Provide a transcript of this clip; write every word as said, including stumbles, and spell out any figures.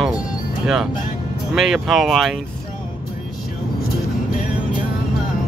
Oh, yeah. Mega power lines.